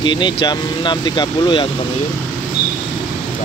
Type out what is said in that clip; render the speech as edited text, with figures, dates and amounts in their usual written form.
Ini jam 6.30 ya Sobat Sayur.